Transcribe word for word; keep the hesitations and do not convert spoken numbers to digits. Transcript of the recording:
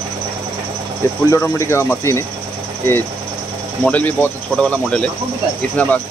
ये full automatic machine है। ये मॉडल भी बहुत छोटा वाला मॉडल है। इसमें आप।